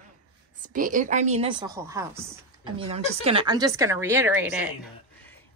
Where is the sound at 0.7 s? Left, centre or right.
Right; by 4.7 s centre.